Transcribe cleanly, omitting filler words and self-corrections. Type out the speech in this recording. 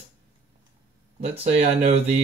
Let's say I know